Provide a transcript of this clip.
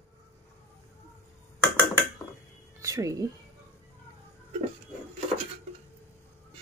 3.